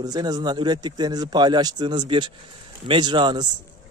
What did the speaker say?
En azından ürettiklerinizi paylaştığınız bir mecranız.